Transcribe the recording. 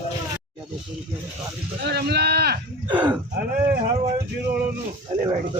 200 રૂપિયા. અરે.